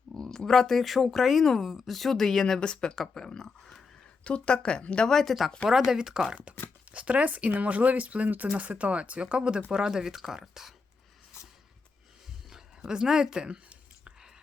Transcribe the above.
Брати, якщо Україну, всюди є небезпека певна. Тут таке. Давайте так, порада від карт. Стрес і неможливість вплинути на ситуацію. Яка буде порада від карт? Ви знаєте,